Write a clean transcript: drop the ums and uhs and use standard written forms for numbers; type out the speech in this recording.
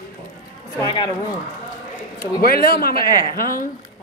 That's why I got a room. So we where little mama at, huh?